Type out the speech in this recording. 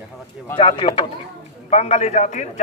জাতীয় প্রতীক, বাঙালি জাতির।